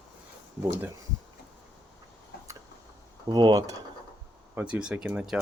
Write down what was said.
Буде. Вот. Оці всякі натяжки.